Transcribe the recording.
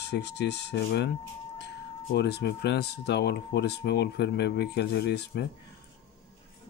67 और इसमें फ्रेंड्स 44 इसमें वेलफेयर में भी खेल इसमें।